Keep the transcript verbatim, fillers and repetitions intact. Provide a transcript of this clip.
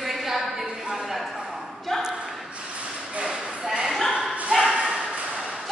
Great job getting him out of that tunnel. Jump. Good. Send. Jump. Jump.